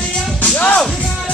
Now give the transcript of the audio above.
Yo!